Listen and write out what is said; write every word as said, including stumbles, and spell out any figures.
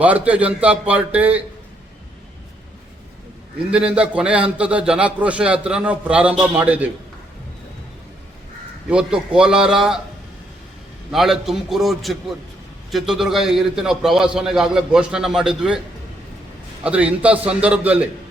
ಭಾರತೀಯ ಜನತಾ ಪಾರ್ಟಿ ಇಂದಿನಿಂದ ಕೊನೆಯ ಹಂತದ ಜನಾಕ್ರೋಶ ಯಾತ್ರೆಯನ್ನು ಪ್ರಾರಂಭ ಮಾಡಿದ್ದೀವಿ. ಇವತ್ತು ಕೋಲಾರ, ನಾಳೆ ತುಮಕೂರು, ಚಿಕ್ಕ ಚಿತ್ರದುರ್ಗ, ಈ ರೀತಿ ನಾವು ಪ್ರವಾಸವನ್ನು ಈಗಾಗಲೇ ಘೋಷಣೆ ಮಾಡಿದ್ವಿ. ಆದರೆ ಇಂಥ ಸಂದರ್ಭದಲ್ಲಿ.